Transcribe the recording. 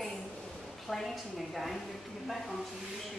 Planting again, you're back onto the issue.